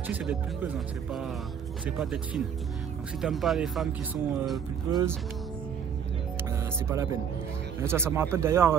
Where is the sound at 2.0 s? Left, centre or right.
Centre.